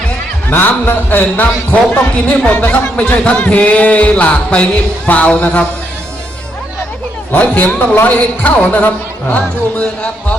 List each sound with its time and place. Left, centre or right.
0.5 s speech: left; by 5.6 s centre
7.3 s speech: left